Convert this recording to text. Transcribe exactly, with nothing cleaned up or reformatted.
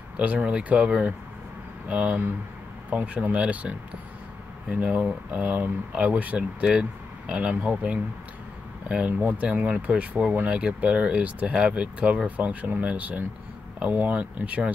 Doesn't really cover um, functional medicine. You know, um, I wish that it did, and I'm hoping, and one thing I'm gonna push for when I get better is to have it cover functional medicine. I want insurance.